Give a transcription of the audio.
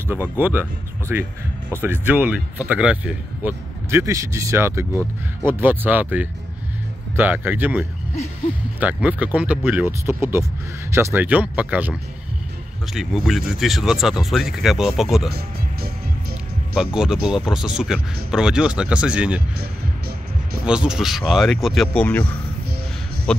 Каждого года, смотри, посмотри, сделали фотографии. Вот 2010 год, вот 20-й. Так, а где мы? Так, мы в каком-то были, вот 100 пудов. Сейчас найдем, покажем. Нашли, мы были в 2020-м. Смотрите, какая была погода. Погода была просто супер. Проводилась на Косозене. Воздушный шарик, вот я помню. Вот.